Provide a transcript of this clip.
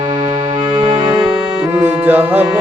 তুমি যাহা।